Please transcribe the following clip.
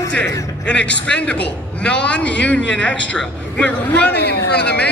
Day, an expendable, non-union extra went running in front of the